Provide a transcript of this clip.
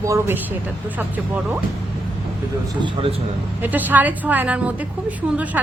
বড় বেশি, এটা তো সবচেয়ে বড়। এটা হচ্ছে 6.5 আনা। এটা 6.5 আনার মধ্যে খুবই সুন্দর।